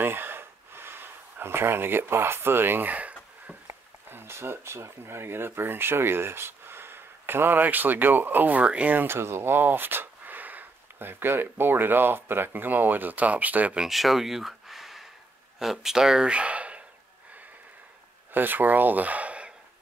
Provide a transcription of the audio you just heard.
I'm trying to get my footing and such so I can try to get up here and show you this. Cannot actually go over into the loft. They've got it boarded off, but I can come all the way to the top step and show you upstairs. That's where all the